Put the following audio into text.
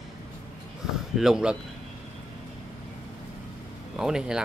Lùng lực. Mẫu này thì làm.